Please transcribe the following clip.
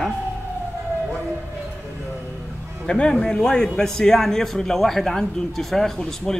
تمام، ال wide، بس يعني افرض لو واحد عنده انتفاخ وال small.